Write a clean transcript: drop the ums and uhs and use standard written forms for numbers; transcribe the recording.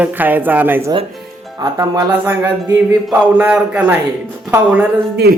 खायचं आणायचं. आता मला सांगा, देवी पावणार का नाही? पावणारच देवी.